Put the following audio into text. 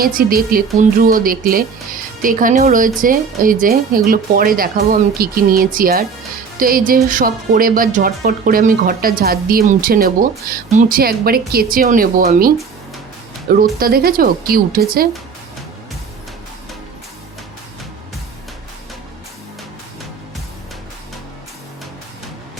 নিয়েছি দেখলে, কুন্দ্রুও দেখলে। তো এখানেও রয়েছে, এই যে এগুলো পরে দেখাবো আমি কি কি নিয়েছি। আর তো এই যে সব করে বা ঝটপট করে আমি ঘরটা ঝাড় দিয়ে মুছে নেব, মুছে একবারে কেচেও নেব আমি। রোদটা দেখেছো কি উঠেছে?